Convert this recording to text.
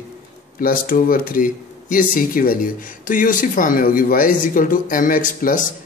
plus 2 over 3, ये c की value है। तो ये उसी फॉर्म में होगी, y is equal to mx plus।